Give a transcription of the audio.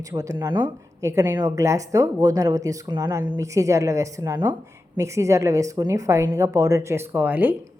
చూపించబోతున్నాను. ఇక్కడ నేను ఒక గ్లాస్తో గోధుమ రవ్వ తీసుకున్నాను. అది మిక్సీ జార్లో వేస్తున్నాను. మిక్సీ జార్లో వేసుకుని ఫైన్గా పౌడర్ చేసుకోవాలి.